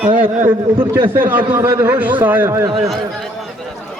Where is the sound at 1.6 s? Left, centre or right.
Right.